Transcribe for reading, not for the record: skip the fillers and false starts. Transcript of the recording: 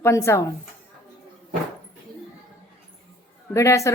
55. घड्याळ.